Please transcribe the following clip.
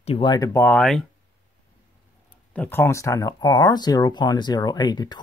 divided by the constant R, 0.082.